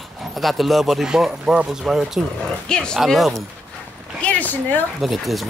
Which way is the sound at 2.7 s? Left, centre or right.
Centre.